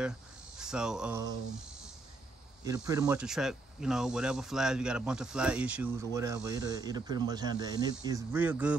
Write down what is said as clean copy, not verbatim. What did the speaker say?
So it'll pretty much attract, you know, whatever flies. You got a bunch of fly issues or whatever, it'll pretty much handle it. And it is real good.